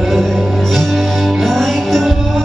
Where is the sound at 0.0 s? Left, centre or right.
Centre.